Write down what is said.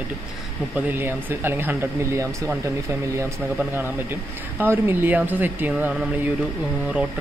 പറ്റും. 30 മില്ലിയാംസ് അല്ലെങ്കിൽ 100 milliamps, 125 milliamps എന്നൊക്കെ പറഞ്ഞ് കാണാൻ പറ്റും. ആ ഒരു മില്ലിയാംസ് സെറ്റ് ചെയ്യുന്നതാണ് നമ്മൾ ഈ ഒരു റോട്ടറി.